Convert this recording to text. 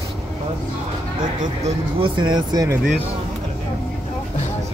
Do gusti ne scene, diš?